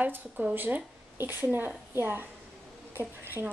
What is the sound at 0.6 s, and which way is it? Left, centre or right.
Speech, right.